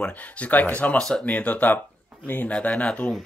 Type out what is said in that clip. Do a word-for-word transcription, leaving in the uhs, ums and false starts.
Siis kaikki Right. samassa, niin tota, mihin näitä enää tunkee?